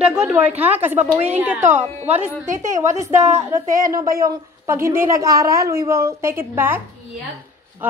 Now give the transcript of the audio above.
The good work, ha? Kasi babawiin ko to. What is, Tete, what is the, Te, ano ba yung pag hindi nag-aral, we will take it back? Yep.